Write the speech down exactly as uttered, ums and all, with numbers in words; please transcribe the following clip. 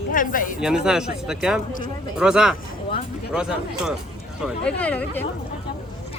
Я не знаю, що це таке. Роза! Роза, що? Що?